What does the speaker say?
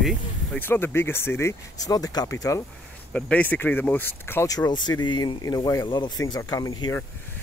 It's not the biggest city, it's not the capital, but basically the most cultural city in a way. A lot of things are coming here.